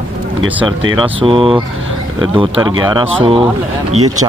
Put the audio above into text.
Geyser 1300, दोतर 1100। ये।